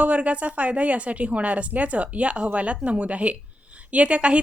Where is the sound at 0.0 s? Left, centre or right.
Right.